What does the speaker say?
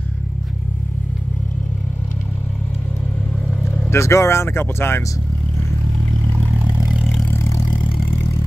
Just go around a couple times.